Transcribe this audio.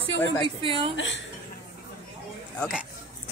Still won't be filmed. Okay.